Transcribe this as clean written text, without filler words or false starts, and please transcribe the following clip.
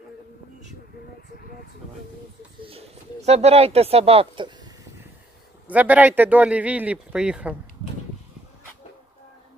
Мне еще в 12 собраться. Забирайте собак. Забирайте Долі, Віллі, поїхав.